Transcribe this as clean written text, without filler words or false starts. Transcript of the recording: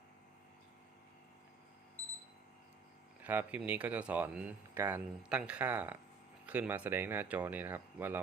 ครับคลิปนี้ก็จะสอนการตั้งค่าขึ้นมาแสดงหน้าจอเนี่ยนะครับ ว่าเรา